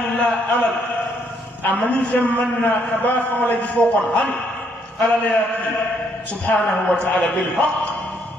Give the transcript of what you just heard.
La Ala la. A maŋ feŋ maŋ naa ka bo a faŋo la jifoo kono, hani. Ala le ye a kii, subhanahu wa ta'ala, bil haqq.